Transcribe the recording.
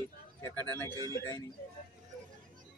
शेकाटा नाही, काही नाही, काही नाही.